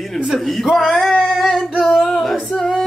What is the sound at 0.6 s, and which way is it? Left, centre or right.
Speech, centre.